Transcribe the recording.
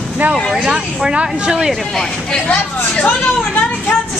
No, we're not in Chile anymore. Oh no, we're not in Kansas.